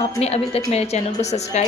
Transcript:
आपने अभी तक मेरे चैनल को सब्सक्राइब